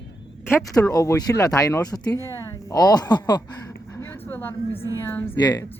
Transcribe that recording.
Capital of Shilla Dynasty? Yeah. Oh. We went to a lot of museums. The